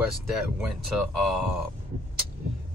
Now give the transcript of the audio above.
U.S. that went to